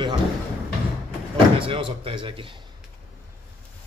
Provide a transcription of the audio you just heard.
Ihan oikeaan osoitteeseenkin.